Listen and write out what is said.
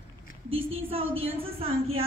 Distinsă audiență, s-a încheiat.